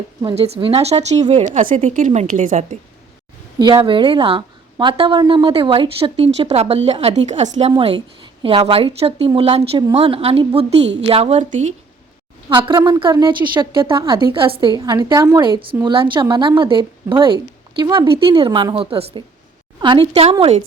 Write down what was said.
म्हणजेच विनाशाची वेळ असे देखील म्हटले जाते. या वेळेला वातावरणामध्ये वाईट शक्तींचे प्राबल्य अधिक असल्यामुळे या वाईट शक्ती मुलांचे मन आणि बुद्धी यावरती आक्रमण करण्याची शक्यता अधिक असते आणि त्यामुळेच मुलांच्या मनामध्ये भय किंवा भीती निर्माण होत असते आणि त्यामुळेच.